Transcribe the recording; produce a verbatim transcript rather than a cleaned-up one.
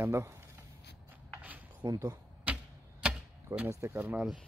Ando junto con este carnal.